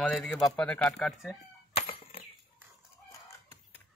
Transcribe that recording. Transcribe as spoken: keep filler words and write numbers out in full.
আমাদের এদিকে বাপ্পাদের কাঠ কাটছে।